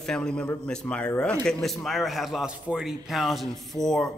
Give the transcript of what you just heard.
Family member, Miss Myra. Okay, Miss Myra has lost 40 pounds in 4